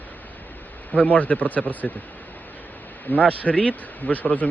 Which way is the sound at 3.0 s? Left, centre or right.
Left.